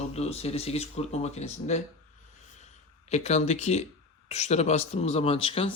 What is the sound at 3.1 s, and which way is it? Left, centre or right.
Speech, left.